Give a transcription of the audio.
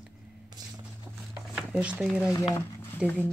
Ir štai yra jie 9.